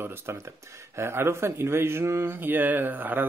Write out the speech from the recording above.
Dostanete. Art of an Invasion je hra.